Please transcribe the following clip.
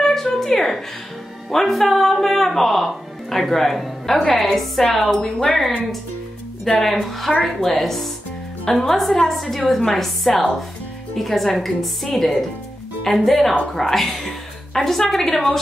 Actual tear. One fell out of my eyeball. I cried. Okay, so we learned that I'm heartless unless it has to do with myself because I'm conceited, and then I'll cry. I'm just not gonna get emotional.